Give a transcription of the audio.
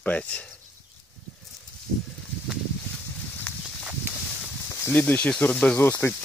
Пець. Слідуючий сорт безостий.